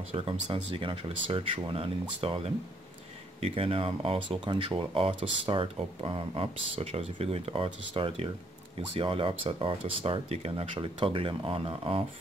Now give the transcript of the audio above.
Circumstances, you can actually search one and install them. You can also control AutoStart up apps, such as if you go into AutoStart here, you'll see all the apps at AutoStart. You can actually toggle them on and off.